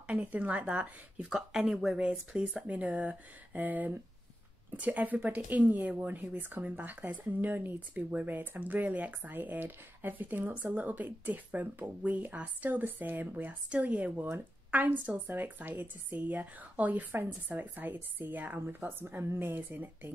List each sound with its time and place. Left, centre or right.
0.0 s speech: centre
1.3 s speech: centre
2.0 s speech: centre